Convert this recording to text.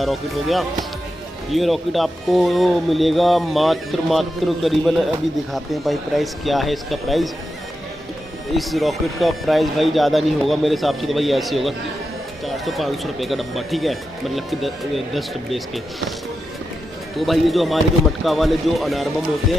Rocket हो गया। ये रॉकेट आपको मिलेगा मात्र मात्र करीबन, अभी दिखाते हैं भाई प्राइस क्या है इसका। प्राइस इस रॉकेट का प्राइस भाई ज़्यादा नहीं होगा मेरे हिसाब से, तो भाई ऐसे होगा 400-500 रुपये का डब्बा, ठीक है, मतलब कि 10 डब्बे इसके। तो भाई ये जो हमारे जो मटका वाले जो अनार बम होते हैं।